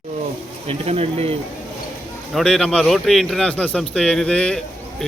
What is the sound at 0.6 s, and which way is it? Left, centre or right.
Speech, right.